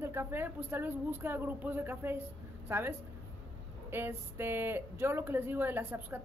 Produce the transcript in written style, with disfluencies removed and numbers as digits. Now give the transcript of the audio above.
El café, pues tal vez busca grupos de cafés, ¿sabes? Yo lo que les digo de las apps.